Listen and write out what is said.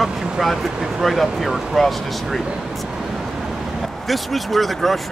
Construction project is right up here across the street. This was where the grocery